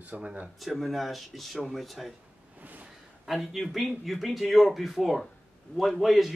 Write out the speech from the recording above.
Cemenage is Muay Thai. And you've been to Europe before. Why is